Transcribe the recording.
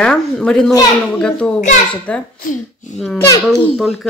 Маринованного, готового уже, да, был только.